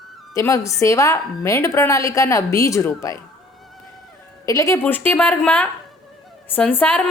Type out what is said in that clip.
તેમજ સેવા મેંડ પ્રણાલિકાના બીજ રોપાય. એટલે કે પુષ્ટિ માર્ગમાં સંસારમાં.